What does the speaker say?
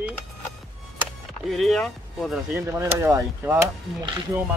Y iría pues de la siguiente manera que va ahí, que va muchísimo más.